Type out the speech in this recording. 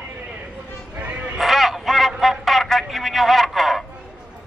За вирубку парка імені Горького.